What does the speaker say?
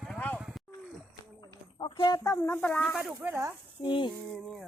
โอเคต้มน้ำปลาร้า ปลาดุกด้วยเหรอ นี่